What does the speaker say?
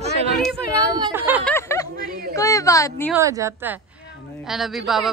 कोई बात नहीं, हो जाता है। एंड अभी बाबा।